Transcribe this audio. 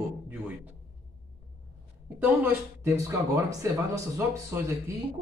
De 8. Então nós temos que agora observar nossas opções aqui.